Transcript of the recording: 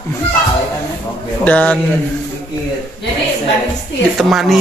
Dan ditemani.